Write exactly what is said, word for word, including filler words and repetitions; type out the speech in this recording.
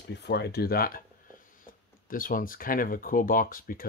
Before I do that, this one's kind of a cool box because